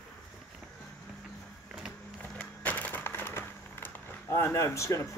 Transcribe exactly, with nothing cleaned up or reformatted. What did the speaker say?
And now I'm just gonna